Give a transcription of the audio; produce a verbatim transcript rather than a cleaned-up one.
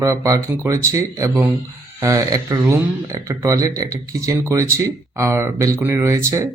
আমরা পার্কিং করেছি এবং একটা রুম, একটা টয়লেট, একটা কিচেন করেছি আর বেলকনি রয়েছে।